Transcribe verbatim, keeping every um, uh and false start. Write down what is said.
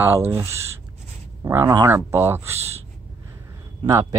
Around a hundred bucks. Not bad.